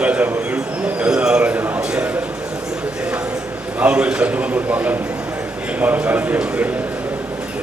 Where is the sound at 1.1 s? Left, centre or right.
Centre.